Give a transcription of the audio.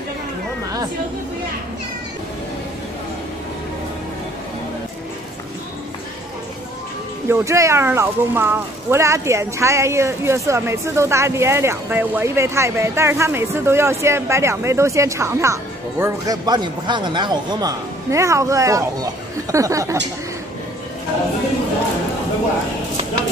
我买。有这样的老公吗？我俩点茶颜悦色，每次都打点两杯，我一杯他一杯，但是他每次都要先把两杯都先尝尝。我不是还帮你不看看哪好喝吗？哪好喝呀？都好喝。